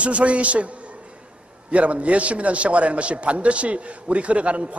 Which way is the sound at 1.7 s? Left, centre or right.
Right.